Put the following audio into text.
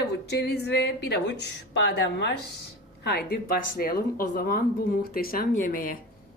Bir avuç ceviz ve bir avuç badem var. Haydi başlayalım o zaman bu muhteşem yemeğe.